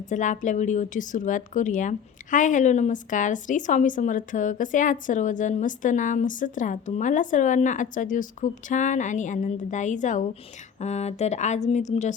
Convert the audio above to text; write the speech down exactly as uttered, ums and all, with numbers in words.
चला आपल्या व्हिडिओची सुरुवात करूया. हाय, हॅलो, नमस्कार, श्री स्वामी समर्थ. कसे आहात सर्वजण? मस्त ना? मस्तच राहा. तुम्हाला सर्वांना आजचा दिवस खूप छान आणि आनंददायी जावो. तर आज मी तुमच्या.